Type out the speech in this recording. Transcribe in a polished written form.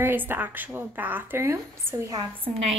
Here is the actual bathroom. So we have some nice